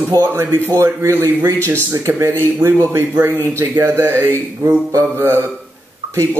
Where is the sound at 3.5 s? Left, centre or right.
Right.